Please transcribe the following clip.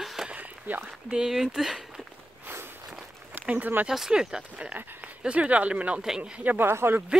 Ja, det är ju inte som att jag har slutat med det. Jag slutar aldrig med någonting. Jag bara har.